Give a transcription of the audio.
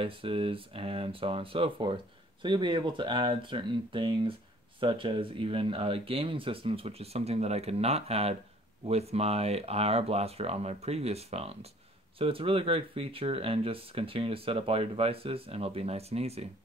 Devices, and so on and so forth. So you'll be able to add certain things such as even gaming systems, which is something that I could not add with my IRBlaster on my previous phones. So it's a really great feature, and just continue to set up all your devices and it'll be nice and easy.